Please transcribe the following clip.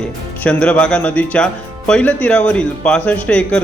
चंद्रभागा नदीच्या पहिल्या तीरावरील 65 एकर.